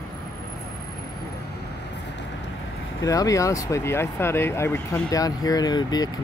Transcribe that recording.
You know, I'll be honest with you, I thought I would come down here and it would be a